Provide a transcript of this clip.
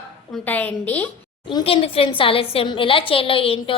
ఉంటాయండి. ఇంకెందుకు ఫ్రెండ్స్ ఆలస్యం, ఎలా చేయాలో ఏంటో.